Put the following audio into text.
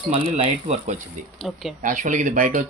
మళ్ళీ light work వచ్చింది. యాక్చువల్గా ఇది బయట.